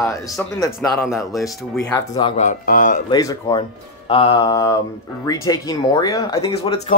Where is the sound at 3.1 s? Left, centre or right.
Centre.